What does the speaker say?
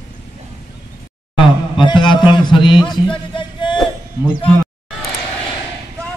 ପତାକା ଉତ୍ତୋଳନ ସରିଯାଇଛି। ମୁଖ୍ୟ।